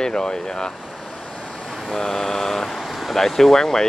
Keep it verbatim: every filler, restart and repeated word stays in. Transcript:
Rồi à, à, Đại sứ quán Mỹ.